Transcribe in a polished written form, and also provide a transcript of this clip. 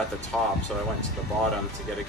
At the top, so I went to the bottom to get a